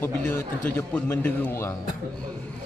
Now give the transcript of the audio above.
Apabila tentera Jepun mendera orang.